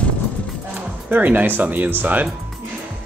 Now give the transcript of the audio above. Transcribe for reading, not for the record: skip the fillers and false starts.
Very nice on the inside.